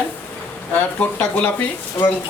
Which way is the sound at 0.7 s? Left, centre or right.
Left.